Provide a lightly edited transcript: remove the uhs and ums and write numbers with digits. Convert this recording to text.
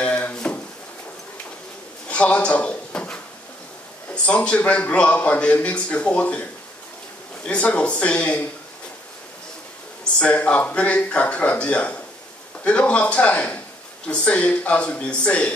And palatable. Some children grow up and they mix the whole thing. Instead of saying, "Sɛ abere kakra di a," they don't have time to say it as we've been saying.